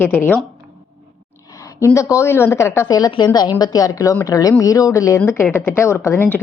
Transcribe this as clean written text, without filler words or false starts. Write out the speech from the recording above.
தெரியும். இந்த கோவில் வந்து கரெக்டாக சேலத்துலேருந்து 56 கிலோமீட்டர்லையும், ஈரோடுலேருந்து கிட்டத்தட்ட ஒரு 15.